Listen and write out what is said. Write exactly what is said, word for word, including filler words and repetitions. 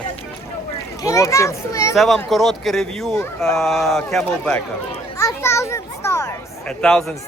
Ну, в общем, це вам коротке review uh, Camelback. A thousand stars. A thousand.